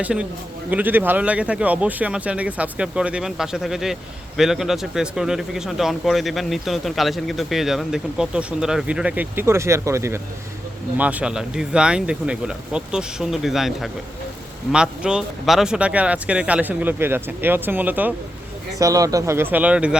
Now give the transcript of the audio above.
কালেকশনগুলো যদি ভালো লাগে থাকে অবশ্যই আমার চ্যানেলটিকে সাবস্ক্রাইব করে দেবেন, পাশে থাকে যে বেল আইকনটা আছে প্রেস করে নোটিফিকেশনটা অন করে দিবেন, নিত্য নতুন কালেকশন কিন্তু পেয়ে যাবেন। দেখুন কত সুন্দর, আর ভিডিওটাকে একটি করে শেয়ার করে দিবেন। মাশাআল্লাহ, ডিজাইন দেখুন এগুলার কত সুন্দর ডিজাইন থাকবে। মাত্র 1200 টাকার আজকের এই কালেকশনগুলো পেয়ে যাচ্ছেন। এ হচ্ছে মূলত সালোয়ারটা থাকবে, সালোয়ারের ডিজাইন।